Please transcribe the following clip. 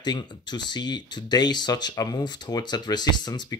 To see today such a move towards that resistance.